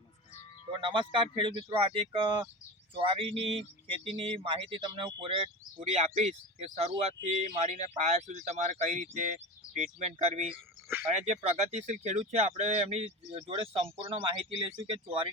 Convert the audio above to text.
તો નમસ્કાર ખેડૂત મિત્રો, આજે એક ચોરીની ખેતીની માહિતી તમને હું પૂરેપૂરી આપીશ કે શરૂઆતથી માંડીને પાયા સુધી તમારે કઈ રીતે ટ્રીટમેન્ટ કરવી અને જે પ્રગતિશીલ ખેડૂત છે, આપણે એમની જોડે સંપૂર્ણ માહિતી લઈશું કે ચોરી.